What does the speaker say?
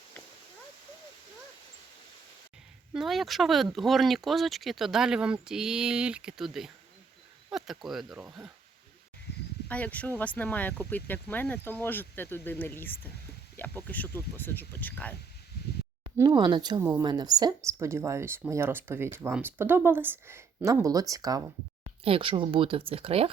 Ну, а якщо ви горні козочки, то далі вам тільки туди. От такою дорогою. А якщо у вас немає копит, як в мене, то можете туди не лізти. Я поки що тут посиджу, почекаю. Ну, а на цьому у мене все. Сподіваюсь, моя розповідь вам сподобалась. Нам було цікаво. А якщо ви будете в цих краях,